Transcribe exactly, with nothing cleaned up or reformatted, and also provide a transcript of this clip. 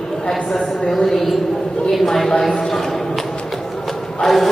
Accessibility in my lifetime. I